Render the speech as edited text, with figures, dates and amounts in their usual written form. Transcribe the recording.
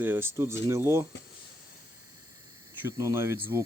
Ось тут згнило. Чутно навіть звук.